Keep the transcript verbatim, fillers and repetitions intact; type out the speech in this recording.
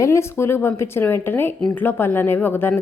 పిల్లల్ని స్కూల్కి పంపించిన వెంటనే ఇంట్లో పనులు అనేవి ఒకదాని.